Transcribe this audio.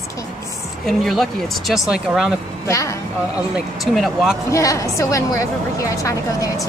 Cakes. And you're lucky, it's just like around the like 2-minute walk. Yeah, so whenever we're here, I try to go there too.